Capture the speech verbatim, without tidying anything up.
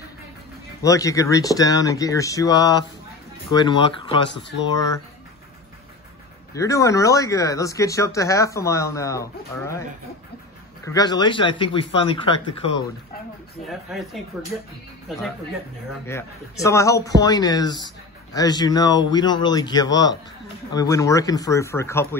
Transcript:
Look, you could reach down and get your shoe off. Go ahead and walk across the floor. You're doing really good. Let's get you up to half a mile now. All right. Congratulations. I think we finally cracked the code. I hope so. Yeah, I think we're getting, I think we're getting there. Yeah. So my whole point is, as you know, we don't really give up. I mean, we've been working for it for a couple